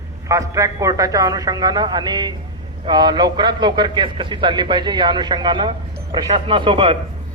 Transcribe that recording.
Fast track कोर्टाच्या अनुषंगानं आणि लवकरात लवकर केस कशी चालली पाहिजे या अनुषंगानं प्रशासनासोबत.